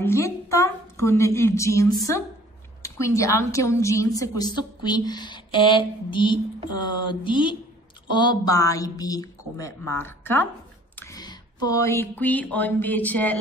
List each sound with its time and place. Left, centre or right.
0.0 s a woman's voice: centre